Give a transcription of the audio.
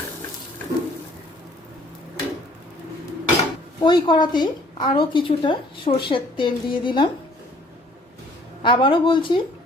ওই কড়াতেই আরও কিছুটা সর্ষের তেল দিয়ে দিলাম। আবারও বলছি,